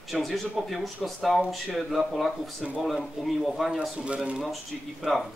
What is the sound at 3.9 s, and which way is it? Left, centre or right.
Speech, right.